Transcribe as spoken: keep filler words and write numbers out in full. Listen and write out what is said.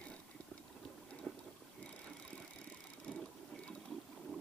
(no speech)